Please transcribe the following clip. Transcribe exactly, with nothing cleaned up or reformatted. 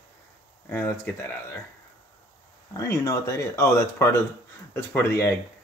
And let's get that out of there. I don't even know what that is. Oh, that's part of that's part of the egg.